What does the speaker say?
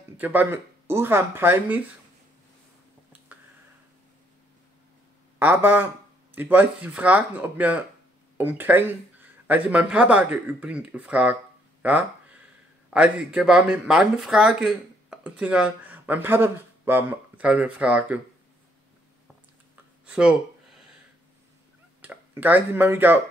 War mir uran peinlich. Aber ich wollte Sie fragen, ob mir um Keng, also mein Papa hat übrigens gefragt, ja. Also, war mit meiner Frage, mein Papa war seine Frage. So. Ganz mal wieder.